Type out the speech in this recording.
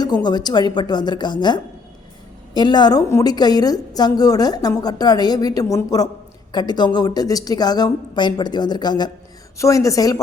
குங்குமம் வச்சு வழிபட்டு வந்திருக்காங்க. எல்லாரும் முடிக்கயிறு சங்கோட நம்ம கற்றாழையை வீட்டு முன்புறம் கட்டி தொங்க விட்டு திருஷ்டிக்காக பயன்படுத்தி வந்திருக்காங்க. ஸோ இந்த செயல்பாடு.